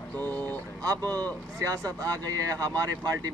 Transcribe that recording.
तो अब सियासत आ गई है हमारे पार्टी।